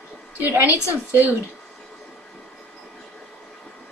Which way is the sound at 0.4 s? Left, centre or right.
Right.